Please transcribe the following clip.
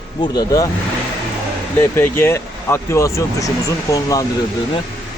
Burada da LPG aktivasyon tuşumuzun konumlandırıldığını.